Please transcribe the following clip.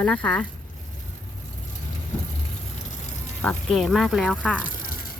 นะคะ ฝักแก่มากแล้วค่ะ